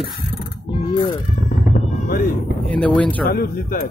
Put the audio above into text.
New Year Смотри, in the winter. Салют летает.